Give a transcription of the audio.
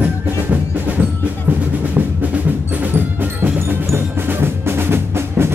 (no speech)